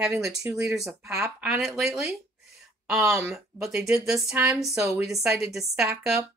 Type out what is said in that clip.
Having the 2 liters of pop on it lately. But they did this time, so we decided to stock up.